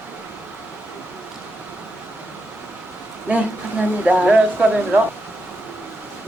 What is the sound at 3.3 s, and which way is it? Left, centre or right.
Speech, right.